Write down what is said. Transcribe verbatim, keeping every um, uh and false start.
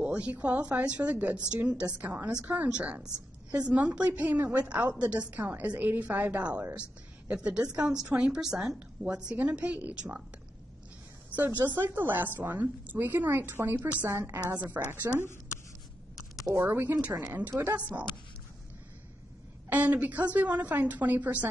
He qualifies for the good student discount on his car insurance. His monthly payment without the discount is eighty-five dollars. If the discount's twenty percent, what's he gonna pay each month? So just like the last one, we can write twenty percent as a fraction, or we can turn it into a decimal. And because we want to find twenty percent